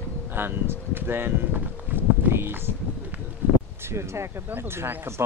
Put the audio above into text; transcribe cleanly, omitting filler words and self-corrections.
And then these to attack a bumblebee nest.